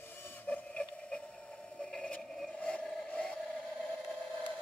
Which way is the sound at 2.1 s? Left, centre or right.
Centre.